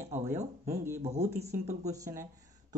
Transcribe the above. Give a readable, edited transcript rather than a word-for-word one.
अवयव होंगे। बहुत ही सिंपल क्वेश्चन है। तो।